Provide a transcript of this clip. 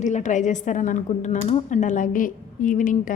ఇలా ట్రై చేస్తారని అనుకుంటున్నాను. అండ్ అలాగే ఈవినింగ్.